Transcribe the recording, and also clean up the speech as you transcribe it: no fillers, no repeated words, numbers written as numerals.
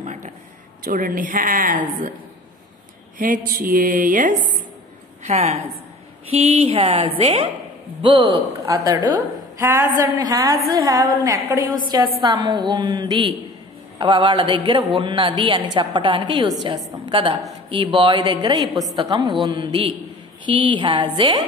అన్నమాట. చూడండి, has, HAS, has. He has a book. అతడు has and has హ్యావ్ని ఎక్కడ యూజ్ చేస్తాము? ఉంది, వాళ్ళ దగ్గర ఉన్నది అని చెప్పటానికి యూజ్ చేస్తాం కదా. ఈ బాయ్ దగ్గర ఈ పుస్తకం ఉంది. He has a.